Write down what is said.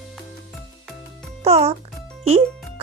Так, і.